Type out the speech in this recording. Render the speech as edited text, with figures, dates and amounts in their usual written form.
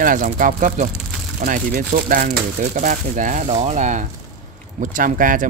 Là dòng cao cấp rồi. Con này thì bên shop đang gửi tới các bác cái giá đó là 100k cho.